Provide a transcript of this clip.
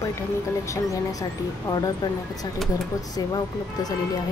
Paithani collection घेण्यासाठी, order करण्यासाठी घरपोच सेवा उपलब्ध झालेली आहे.